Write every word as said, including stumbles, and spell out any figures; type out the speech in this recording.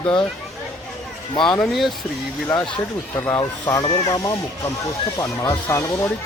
माननीय श्री विलास शेठ विठ्ठलराव सांडभोर मामा, मुक्काम पोस्ट पानमळा, सांडभोरवाडी.